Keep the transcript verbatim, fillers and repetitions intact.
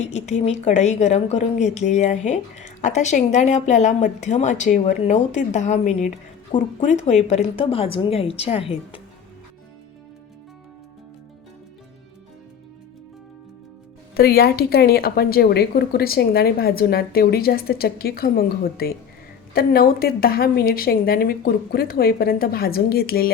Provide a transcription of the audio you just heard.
इथे मी कढई गरम करून घेतलेली आहे. आता शेंगदाणे आपल्याला मध्यम आचेवर नऊ ते दहा मिनिट कुरकुरीत होईपर्यंत भाजून घ्यायचे आहेत. तर या ठिकाणी आपण जेवढे कुरकुरीत शेंगदाणे भाजू ना तेवढी जास्त चक्की खमंग होते. तर नऊ ते दहा मिनिट शेंगदाणे मी कुरकुरीत होईपर्यंत भाजून घेतलेले.